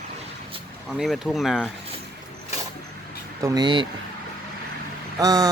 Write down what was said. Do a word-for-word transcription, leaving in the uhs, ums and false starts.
ตรงนี้เป็นทุ่งนา ตรงนี้ เอ